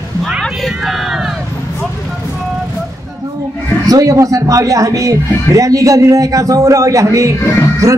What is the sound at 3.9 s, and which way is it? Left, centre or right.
Speech, right.